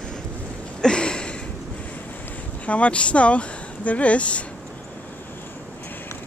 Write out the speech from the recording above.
How much snow there is.